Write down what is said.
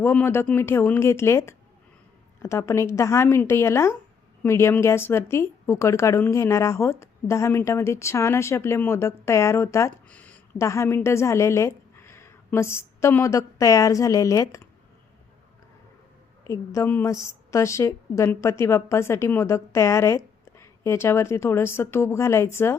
व मोदक मी ठेवून घेतलेत. आता आपण एक 10 मिनटं याला मीडियम गॅसवरती उकड काढून घेणार आहोत. 10 मिनटामध्ये छान असे आपले मोदक तयार होतात. 10 मिनटं झालेले आहेत, मस्त मोदक तयार झालेले आहेत. एकदम मस्त असे गणपती बाप्पासाठी मोदक तयार आहेत. याच्यावरती थोडंसं तूप घालायचं.